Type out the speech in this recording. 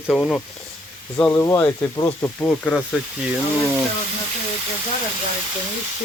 Воно заливається і просто по красоті. Ну, Але все одно те, яке зараз жариться, ніж.